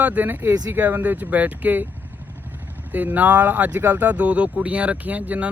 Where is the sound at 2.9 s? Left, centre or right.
Right.